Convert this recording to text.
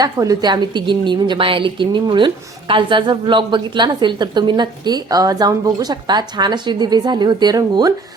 दाखवले होते आम्ही तिघींनी, म्हणजे माया लेकींनी मिळून. कालचा जर ब्लॉग बघितला नसेल तर तुम्ही नक्की जाऊन बघू शकता. छान असे दिवे झाले होते रंगवून.